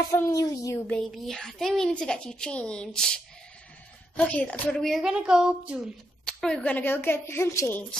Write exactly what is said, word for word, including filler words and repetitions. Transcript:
From you, you baby. I think we need to get you changed. Okay, that's what we are gonna go do. We're gonna go get him changed.